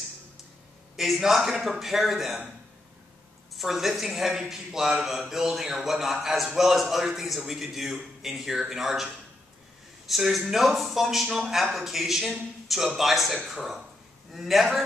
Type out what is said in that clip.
Is not going to prepare them for lifting heavy people out of a building or whatnot, as well as other things that we could do in here in our gym. So there's no functional application to a bicep curl. Never.